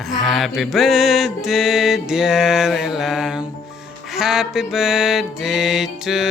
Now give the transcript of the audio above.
Happy birthday, dear Elan. Happy birthday to.